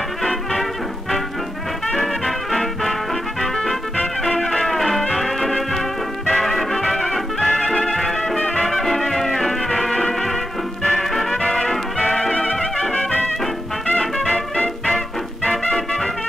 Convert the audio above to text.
(no speech)